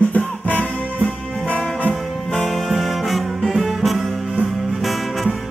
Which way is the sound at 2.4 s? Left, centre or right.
Centre.